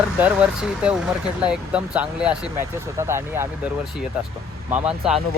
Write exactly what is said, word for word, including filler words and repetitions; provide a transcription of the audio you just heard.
दरवर्षी इथे उमरखेडला एकदम चांगले असे मॅचेस होतात आणि आम्ही दरवर्षी येत असतो. मामांचा अनुभव.